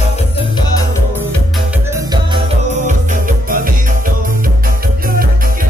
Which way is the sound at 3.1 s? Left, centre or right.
Right.